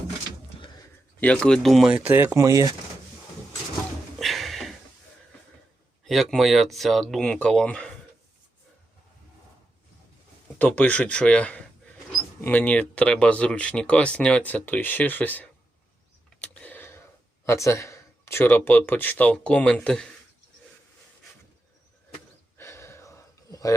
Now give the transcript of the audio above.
Як ви думаєте, як моя ця думка вам? То пишуть, що мені треба з ручника снятися, то ще щось. А це вчора почитав коменти. А